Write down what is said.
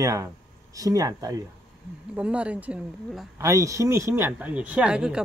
힘이 안 딸려. 뭔 말인지는 몰라. 아니, 힘이 안 딸려. 희한해. 그러니까.